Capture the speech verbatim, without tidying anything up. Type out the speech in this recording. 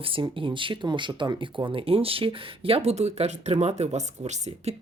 Зовсім інші, тому що там ікони інші. Я буду, кажу, тримати вас в курсі.